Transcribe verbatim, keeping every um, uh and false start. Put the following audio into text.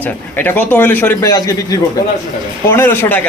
আচ্ছা, এটা কত হলে শরীফ ভাই আজকে বিক্রি করবেন? পনেরোশো টাকা। পনেরোশো টাকা।